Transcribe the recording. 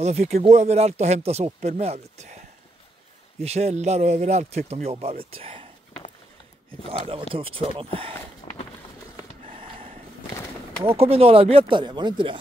Och de fick ju gå överallt och hämta sopor med, vet du. I källare och överallt fick de jobba, vet du. Fan, det var tufft för dem. Det var kommunalarbetare, var det inte det?